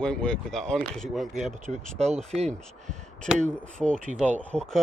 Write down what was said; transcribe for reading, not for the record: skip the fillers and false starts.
Won't work with that on because it won't be able to expel the fumes. 240 volt hookup.